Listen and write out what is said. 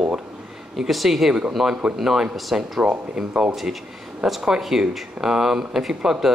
You can see here we've got 9.9% drop in voltage. That's quite huge. If you plugged